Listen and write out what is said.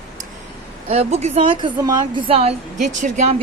Bu güzel kızıma güzel, geçirgen bir